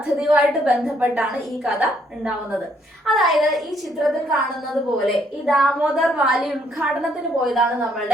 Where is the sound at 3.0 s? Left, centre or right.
Centre.